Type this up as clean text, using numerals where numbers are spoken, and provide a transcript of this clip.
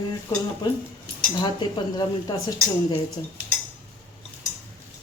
Marinate करून आपण 10 ते 15 मिनटं असंच ठेवून द्यायचं.